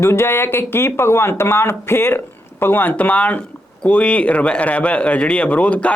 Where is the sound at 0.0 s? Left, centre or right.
Left.